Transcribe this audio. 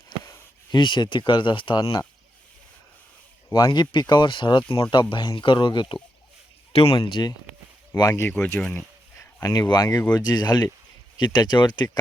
ही शेती करत असताना वांगी पिकावर सर्वात मोठा भयंकर रोग येतो, तो म्हणजे वांगी गोजी होणे. आणि वांगी गोजी झाले की त्याच्यावरती.